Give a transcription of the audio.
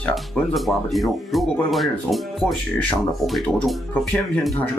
下。蚊子寡不敌众，如果乖乖认怂，或许伤的不会多重。可偏偏他是个。